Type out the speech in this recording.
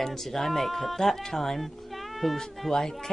Friends did I make at that time who I